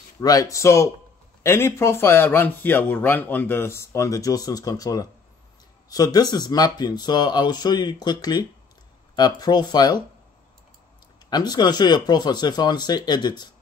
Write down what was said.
Right, so any profile I run here will run on the DualSense controller. So this is mapping. So I will show you quickly a profile. I'm just going to show you a profile. So if I want to say edit.